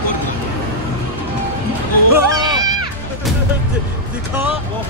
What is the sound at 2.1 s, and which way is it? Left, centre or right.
Speech, centre.